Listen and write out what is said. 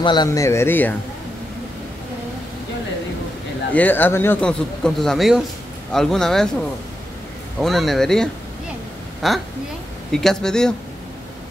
La nevería. Yo le digo helado. ¿Y has venido con tus amigos alguna vez a una nevería? Bien. ¿Ah? Bien. ¿Y qué has pedido?